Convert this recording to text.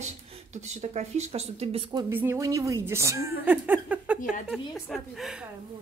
Тут еще такая фишка, что ты без него не выйдешь. Не, а дверь, смотри, какая.